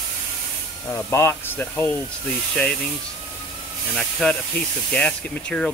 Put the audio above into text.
box that holds these shavings, and I cut a piece of gasket material.